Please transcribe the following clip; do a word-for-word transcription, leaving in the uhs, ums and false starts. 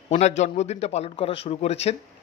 ওনার জন্মদিনটা পালন করা শুরু করেছেন।